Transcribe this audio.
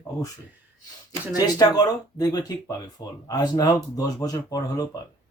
অবশ্যই। কিছু না কিছু। চেষ্টা করো, দেখবে ঠিক পাবে ফল। আজ না হোক 10 বছর পর হলেও পাবে।